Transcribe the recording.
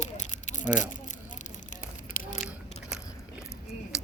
Ia.